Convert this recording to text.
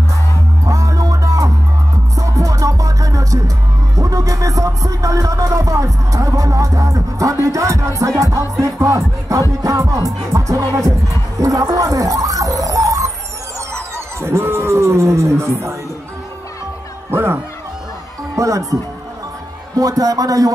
All who now support no bad energy. Who do give me some signal in a mega vibes? I go again from the guidance I got tongue stick fast. From the camera, I change energy. Is a boy. Hold on. Balance it. More time, I know you.